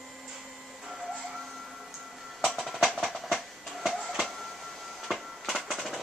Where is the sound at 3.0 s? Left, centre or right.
Centre.